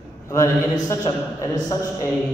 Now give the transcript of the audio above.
But it is such a